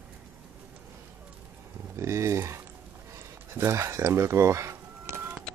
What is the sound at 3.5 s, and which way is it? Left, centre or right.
Bird, right.